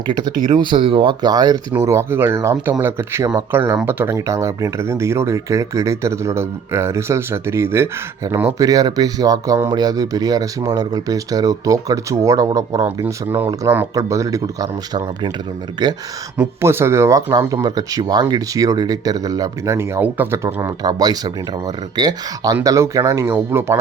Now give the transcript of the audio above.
கிட்டத்தட்ட 20% வாக்கு, 1100 வாக்குகள் நாம் தமிழர் கட்சியை மக்கள் நம்ப தொடங்கிட்டாங்க அப்படின்றது இந்த ஈரோடு கிழக்கு இடைத்தேர்தலோட ரிசல்ட்ஸில் தெரியுது. என்னமோ பெரியாரை பேசி வாக்கு வாங்க முடியாது, பெரியார் ரசிமானவர்கள் பேசிட்டாரு, தோக்கடிச்சு ஓட ஓட போகிறோம் அப்படின்னு சொன்னவங்களுக்கெல்லாம் மக்கள் பதிலடி கொடுக்க ஆரம்பிச்சிட்டாங்க அப்படின்றது ஒன்று இருக்குது. 30% வாக்கு நாம் தமிழர் கட்சி வாங்கிடுச்சு ஈரோடு இடைத்தேர்தலில் அப்படின்னா நீங்கள் out of the டோர்னமெண்ட்ரா boys அப்படின்ற மாதிரி இருக்குது. அந்த அளவுக்கு. ஏன்னா நீங்கள் எவ்வளோ பணம்